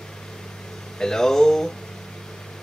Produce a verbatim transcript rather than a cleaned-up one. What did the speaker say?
Hello?